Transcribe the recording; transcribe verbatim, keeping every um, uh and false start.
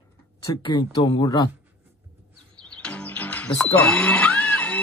Taking Tom Run. Let's go.